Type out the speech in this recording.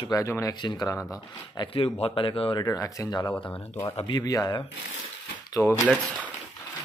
चुका है जो मैंने एक्सचेंज कराना था। एक्चुअली बहुत पहले का रिटर्न एक्सचेंज डाला हुआ था मैंने, तो अभी भी आया है। तो लेट्स।